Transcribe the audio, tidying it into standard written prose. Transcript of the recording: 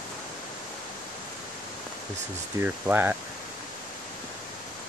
This is Deer Flat.